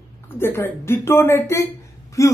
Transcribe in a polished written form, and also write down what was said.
देख रहे हैं, डिटोनेटिंग फ्यूज।